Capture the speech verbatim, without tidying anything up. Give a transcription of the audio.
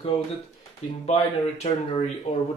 Coded in binary, ternary or